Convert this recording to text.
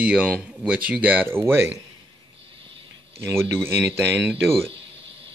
What you got away and will do anything to do it.